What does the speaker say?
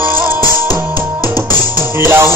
Lòng.